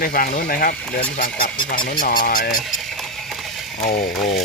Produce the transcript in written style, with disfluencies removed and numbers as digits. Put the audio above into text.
ไปฝั่งนู้นหน่อยครับ เดินไปฝั่งกลับไปฝั่งนู้นหน่อย โอ้โห